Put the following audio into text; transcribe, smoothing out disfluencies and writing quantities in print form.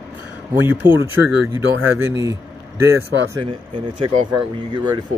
When you pull the trigger, you don't have any dead spots in it, and it take off right when you get ready for